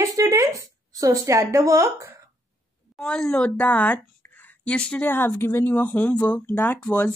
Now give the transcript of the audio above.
Students, so start the work. All know that yesterday I have given you a homework that was